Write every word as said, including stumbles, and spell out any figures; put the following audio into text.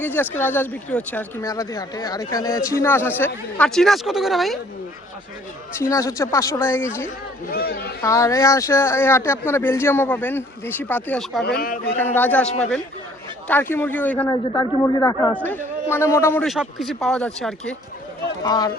KG আজকে রাজহাঁস বিক্রি হচ্ছে আর কি মেরাদিয়া হাটে। আর এখানে চীনাস আছে। আর চীনাস কত করে ভাই? চীনাস হচ্ছে পাঁচশো টাকা কেজি। আর এই হাঁসে এই হাটে আপনারা বেলজিয়ামও পাবেন, দেশি পাতি হাঁস পাবেন, এখানে রাজহাঁস পাবেন, টার্কি মুরগিও এখানে এই যে টার্কি মুরগি রাখা আছে। মানে মোটামুটি সব কিছু পাওয়া যাচ্ছে আর কি। আর।